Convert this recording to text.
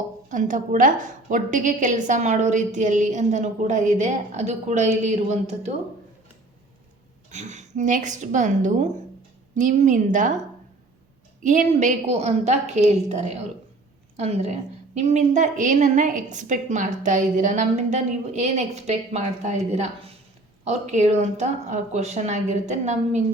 ಅಂತ ಕೂಡ, ಒಟ್ಟಿಗೆ ಕೆಲಸ ಮಾಡೋ ರೀತಿಯಲ್ಲಿ ಅಂತಲೂ ಕೂಡ ಇದೆ. ಅದು ಕೂಡ ಇಲ್ಲಿ ಇರುವಂಥದ್ದು. ನೆಕ್ಸ್ಟ್ ಬಂದು ನಿಮ್ಮಿಂದ ಏನು ಬೇಕು ಅಂತ ಕೇಳ್ತಾರೆ ಅವರು. ಅಂದರೆ ನಿಮ್ಮಿಂದ ಏನನ್ನು ಎಕ್ಸ್ಪೆಕ್ಟ್ ಮಾಡ್ತಾ ಇದ್ದೀರಾ, ನಮ್ಮಿಂದ ನೀವು ಏನು ಎಕ್ಸ್ಪೆಕ್ಟ್ ಮಾಡ್ತಾ ಇದ್ದೀರಾ, ಅವ್ರು ಕೇಳುವಂಥ ಕ್ವಶನ್ ಆಗಿರುತ್ತೆ. ನಮ್ಮಿಂದ.